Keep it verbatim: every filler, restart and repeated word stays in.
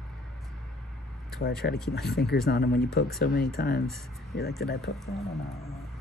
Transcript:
That's why I try to keep my fingers on them when you poke so many times. You're like, did I poke that or not?